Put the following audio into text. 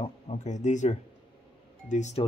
Okay, these still